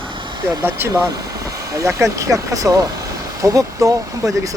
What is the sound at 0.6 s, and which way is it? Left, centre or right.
Speech, right.